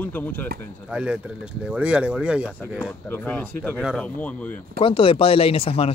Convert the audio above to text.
Punto, mucha defensa. Ahí le volvía, le volvía y hasta que Así que bueno, lo felicito, que estuvo muy, muy bien. ¿Cuánto de pádel hay en esas manos?